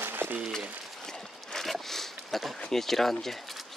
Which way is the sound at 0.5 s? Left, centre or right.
Centre.